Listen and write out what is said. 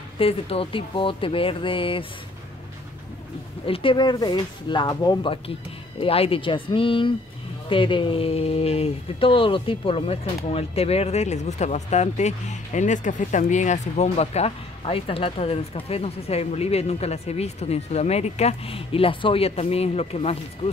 Tés de todo tipo, té verdes. El té verde es la bomba aquí. Hay de jazmín, té de todo lo tipo, lo mezclan con el té verde, les gusta bastante. El Nescafé también hace bomba acá. Hay estas latas de Nescafé, no sé si hay en Bolivia, nunca las he visto, ni en Sudamérica. Y la soya también es lo que más les gusta.